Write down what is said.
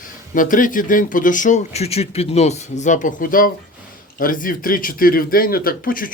На третій день подійшов, чуть-чуть під нос запаху дав, разів 3-4 в день, отак по чуть-чуть.